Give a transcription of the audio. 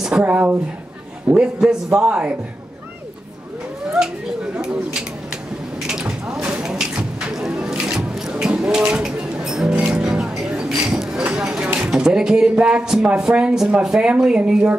Crowd with this vibe. I dedicate it back to my friends and my family in New York.